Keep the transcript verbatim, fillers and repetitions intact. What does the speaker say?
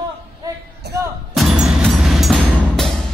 एक, दो।